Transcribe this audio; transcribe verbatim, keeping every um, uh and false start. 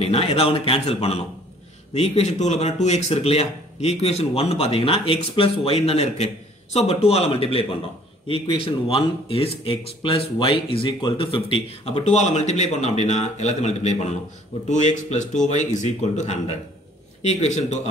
அப்படின்னா ஏதாவது ஒன்று கேன்சல் பண்ணணும். இந்த ஈக்குவேஷன் டூவில் பார்த்தீங்கன்னா டூ எக்ஸ் இருக்கு இல்லையா? ஈக்குவேஷன் ஒன் பார்த்தீங்கன்னா X plus Y தானே இருக்கு. ஸோ அப்போ டூ ஆல மல்டிப்ளை பண்ணுறோம். Equation one is x plus y is equal to fifty. அப்போ டூ ஆல மல்டிப்ளை பண்ணோம் அப்படின்னா எல்லாத்தையும் மல்டிப்ளை பண்ணணும். இப்போ two x plus two y is equal to hundred. Equation two.